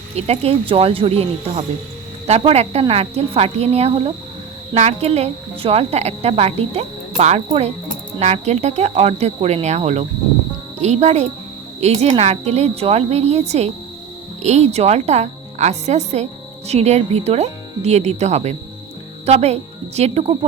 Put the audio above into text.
এটাকে জল ঝরিয়ে নিতে হবে। তারপর একটা নারকেল ফাটিয়ে নেওয়া হলো। নারকেলের জলটা একটা বাটিতে বার করে নারকেলটাকে অর্ধেক করে নেওয়া হলো। এইবারে এই যে নারকেলের জল বেরিয়েছে, এই জলটা আস্তে আস্তে চিঁড়ের ভিতরে দিয়ে দিতে হবে। তবে যেটুকু।